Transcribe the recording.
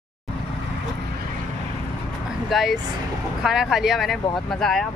Guys खाना खा लिया मैंने, बहुत मज़ा आया।